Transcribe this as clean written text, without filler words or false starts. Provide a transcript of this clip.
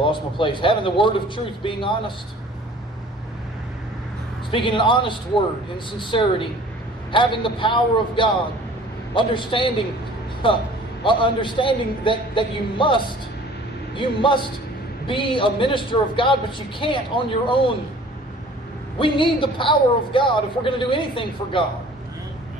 Lost my place. Having the word of truth, being honest. Speaking an honest word in sincerity. Having the power of God. Understanding that you must be a minister of God, but you can't on your own. We need the power of God if we're going to do anything for God.